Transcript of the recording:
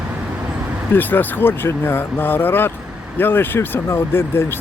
Після сходження на Арарат я лишився на один день.